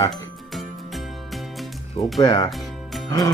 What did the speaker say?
Go back.